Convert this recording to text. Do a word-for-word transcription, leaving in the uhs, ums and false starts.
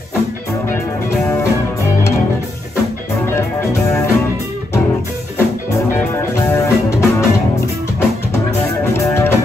(no speech)